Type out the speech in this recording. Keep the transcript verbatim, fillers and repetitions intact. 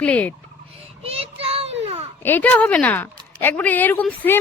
এটাও না। এইটা হবে না, একবারে এরকম সেম।